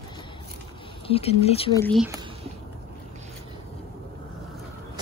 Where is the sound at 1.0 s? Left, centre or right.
Centre.